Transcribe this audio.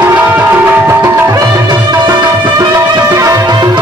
(no speech)